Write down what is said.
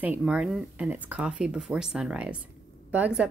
St. Maarten and its coffee before sunrise. Bugs up.